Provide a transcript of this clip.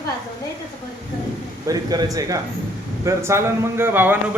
भाजवलंय, त्याचं भरीत करायचं. भरीत करायचं आहे का? तर चालन मग भावांनो.